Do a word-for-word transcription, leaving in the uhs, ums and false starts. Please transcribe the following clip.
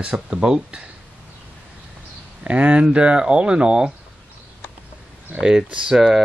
Up the boat, and uh, all in all, it's uh,